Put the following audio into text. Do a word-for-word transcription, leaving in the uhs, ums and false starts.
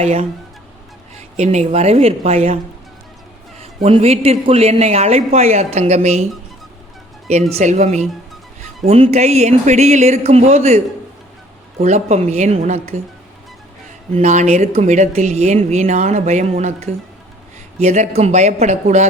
என்னை வரவேற்பாயா? உன் வீட்டிற்குள் என்னை அழைப்பாயா தங்கமே, என் செல்வமே? உன் கை என் பிடியில் இருக்கும்போது குழப்பம் ஏன் உனக்கு? நான் இருக்கும் இடத்தில் ஏன் வீணான பயம் உனக்கு? எதற்கும் பயப்படக்கூடாது.